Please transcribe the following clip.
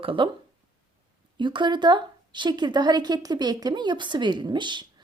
Bakalım. Yukarıda şekilde hareketli bir eklemin yapısı verilmiş.